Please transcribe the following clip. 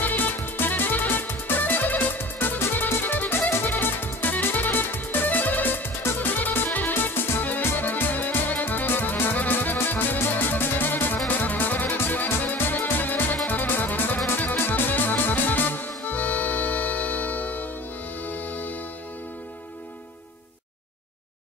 (no speech)